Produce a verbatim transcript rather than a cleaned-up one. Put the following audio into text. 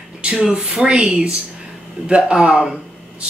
To freeze the um,